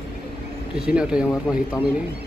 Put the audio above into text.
Di sini ada yang warna hitam ini.